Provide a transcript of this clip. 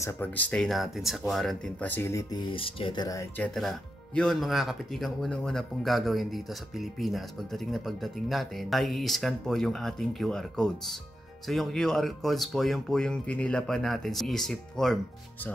Sa pag-stay natin sa quarantine facilities, etc. etc. Yun mga kapitikang, una-una pong gagawin dito sa Pilipinas, pagdating na pagdating natin, ay i-scan po yung ating QR codes. So yung QR codes po, yun po yung pinilapan natin sa eSIP form. So